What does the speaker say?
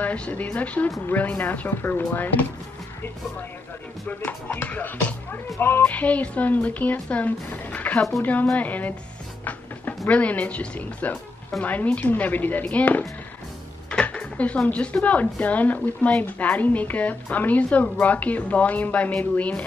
These actually look really natural for one. Okay, so I'm looking at some couple drama and it's really uninteresting, so remind me to never do that again. So I'm just about done with my baddie makeup. I'm gonna use the Rocket Volume by Maybelline.